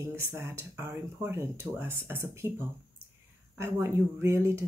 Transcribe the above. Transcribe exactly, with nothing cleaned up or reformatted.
Things that are important to us as a people. I want you really to